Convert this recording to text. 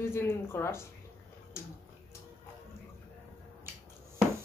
Bikin keras.